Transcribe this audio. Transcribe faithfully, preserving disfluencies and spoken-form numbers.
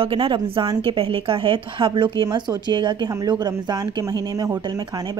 ना रमज़ान के पहले का है, तो आप लोग ये मत सोचिएगा कि हम लोग रमज़ान के महीने में होटल में खाने।